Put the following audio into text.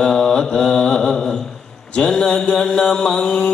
Janagana.